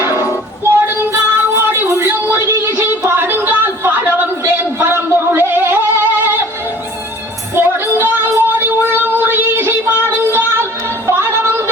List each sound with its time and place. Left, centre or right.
0.6 s child singing: right
1.1 s music: right
7.5 s music: right